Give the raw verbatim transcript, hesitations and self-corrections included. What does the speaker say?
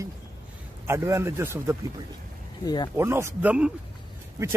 Advantages of the people. Yeah. One of them which